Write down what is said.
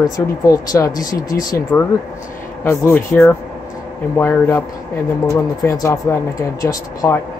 30 volt DC-DC inverter. I'll glue it here and wire it up, and then we'll run the fans off of that, and I can adjust the pot.